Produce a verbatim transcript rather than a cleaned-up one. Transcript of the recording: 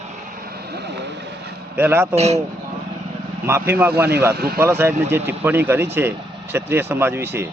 પહેલાં તો માફી માગવાની વાત, રૂપાલા સાહેબને જે ટિપ્પણી કરી છે ક્ષત્રિય સમાજ વિશે.